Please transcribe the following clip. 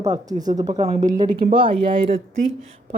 Purchase. ഇതിപ്പോൾ കണക്ക് ബില്ലടിക്കുമ്പോൾ 5000.